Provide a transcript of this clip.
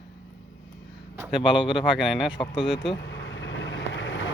সে ভালো করে ফাঁকে নাই না, শক্ত যেহেতু।